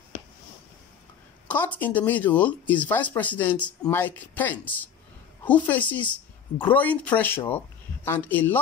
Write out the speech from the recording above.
Caught in the middle is Vice President Mike Pence, who faces growing pressure and a